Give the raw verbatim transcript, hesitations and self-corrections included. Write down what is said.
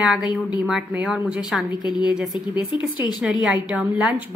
आ गई हूँ डीमार्ट में और मुझे शानवी के लिए जैसे कि basic stationery item, lunch.